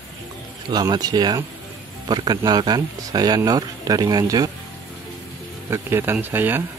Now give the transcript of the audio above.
Selamat siang, perkenalkan saya Nur dari Nganjuk. Kegiatan saya